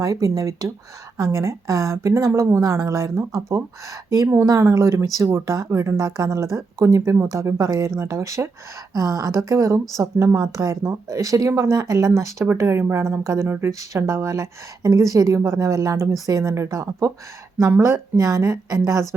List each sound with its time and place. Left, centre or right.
0.0 s speech: right
17.8 s speech: right
18.2 s speech: right